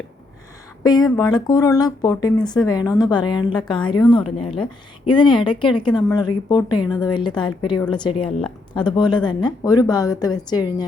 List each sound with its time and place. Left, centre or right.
0.9 s a woman's voice: centre